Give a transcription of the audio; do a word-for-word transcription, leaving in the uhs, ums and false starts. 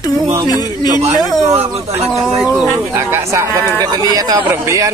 Ni, Nina. Akak sak betul beli atau berembian.